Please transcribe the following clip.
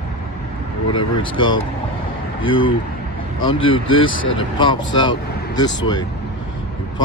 Or whatever it's called. You undo this and it pops out this way. You